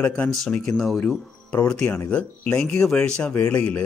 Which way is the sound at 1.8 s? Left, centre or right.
Centre.